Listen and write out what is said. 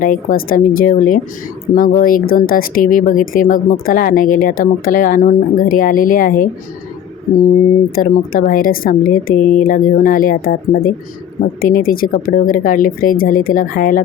1 वाजता मी जेवले. मग 1-2 तास TV बघितली. मग मुक्ताला आणायला गेले. आता मुक्ताला आणून घरी आलेले आहे. तर मुक्ता बाहेरच थांबली, तिला घेऊन आले आता आतमध्ये. मग तिने तिचे कपडे वगैरे काढले, फ्रेश झाले, तिला खायला.